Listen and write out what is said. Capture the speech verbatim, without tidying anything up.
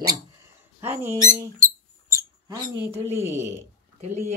Lang. Honey. Honey, Tuli. Tuli.